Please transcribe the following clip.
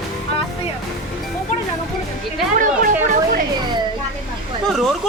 আর আসতেই হবে। ওপরে যান, ওপরে যান। উপরে, উপরে, উপরে, উপরে। রোর।